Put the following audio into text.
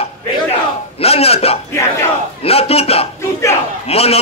Beta. Nanyata. Nyata. Natuta. Tuta. Mwana.